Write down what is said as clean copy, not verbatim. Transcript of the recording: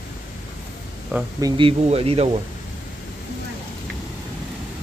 À, mình đi vu vậy đi đâu rồi?